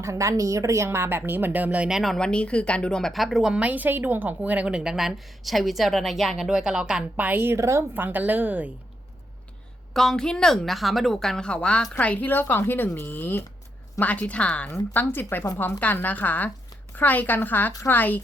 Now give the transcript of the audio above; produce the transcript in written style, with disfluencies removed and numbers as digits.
ทางด้านนี้เรียงมาแบบนี้เหมือนเดิมเลยแน่นอนว่านี่คือการดูดวงแบบภาพรวมไม่ใช่ดวงของคุณคนใดคนหนึ่งดังนั้น ใช้วิจารณญาณกันด้วยก็แล้วกันไปเริ่มฟังกันเลย กองที่หนึ่งนะคะ มาดูกันค่ะว่าใครที่เลือกกองที่หนึ่งนี้ มาอธิษฐานตั้งจิตไปพร้อม ๆ กันนะคะ ใครกันคะใคร